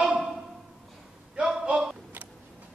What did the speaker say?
ยกอก